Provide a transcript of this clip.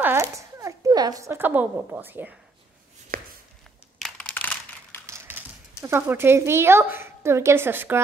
But I do have a couple more balls here. That's all for today's video. Don't forget to subscribe.